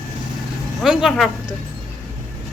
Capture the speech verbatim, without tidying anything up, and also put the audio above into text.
ভয়ঙ্কর খারাপ খেতে।